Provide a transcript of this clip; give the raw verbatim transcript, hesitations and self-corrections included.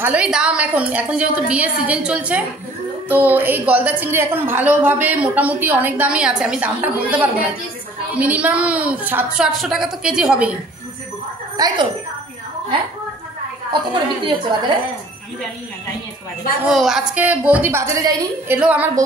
ভালোই দাম এখন, এখন যেহেতু বিয়ের সিজন চলছে, তো এই গলদা চিংড়ি এখন ভালোভাবে মোটামুটি অনেক দামই আছে। আমি দামটা বলতে পারবো না, মিনিমাম সাতশো আটশো টাকা তো কেজি হবেই, তাই তো? হ্যাঁ, কত করে বিক্রি হচ্ছে বাজারে? ও আজকে বৌদি বাজারে যায়নি, এলো আমার।